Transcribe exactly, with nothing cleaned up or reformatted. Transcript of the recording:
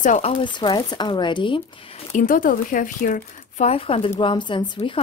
So our threads are ready. In total we have here five hundred grams and three hundred.